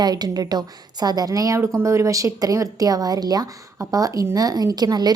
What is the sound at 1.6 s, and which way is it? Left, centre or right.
A woman's voice, right.